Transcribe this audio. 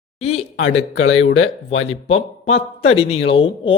ഈ അടുക്കളയുടെ വലിപ്പം 10 അടി നീളവും.